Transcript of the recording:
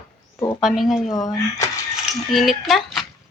Po kami ngayon. Ang init na.